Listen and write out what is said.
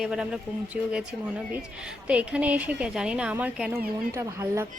এবার আমরা পৌঁছেও গেছি মোহনা বিচ। তো এখানে এসে জানি না আমার কেন মনটা ভাল লাগছে।